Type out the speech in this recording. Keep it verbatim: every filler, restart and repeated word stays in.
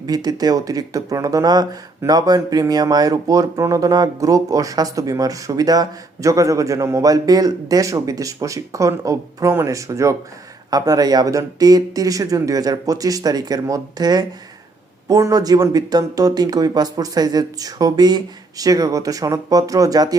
ভিত্তিতে অতিরিক্ত প্রণোদনা, নবায়ন প্রিমিয়াম আয়ের উপর প্রণোদনা, গ্রুপ ও স্বাস্থ্য বীমার সুবিধা, যোগাযোগের জন্য মোবাইল বিল, দেশ ও বিদেশ প্রশিক্ষণ ও ভ্রমণের সুযোগ। আপনারা এই আবেদনটি তিরিশে জুন দুই হাজার পঁচিশ তারিখের মধ্যে পূর্ণ জীবন বৃত্তান্ত, তিন কপি পাসপোর্ট সাইজের ছবি, শিক্ষাগত সনদপত্র, জাতীয়।